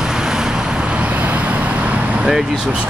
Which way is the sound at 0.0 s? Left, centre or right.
Centre.